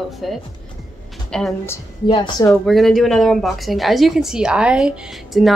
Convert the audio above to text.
Outfit. And yeah, so we're gonna do another unboxing. As you can see, I did not